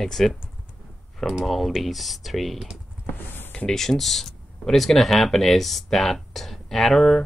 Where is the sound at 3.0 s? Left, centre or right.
Left.